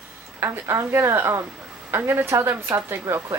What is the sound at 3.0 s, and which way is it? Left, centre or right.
Speech, right.